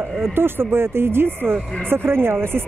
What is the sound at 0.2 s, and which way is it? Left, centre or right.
Speech, right.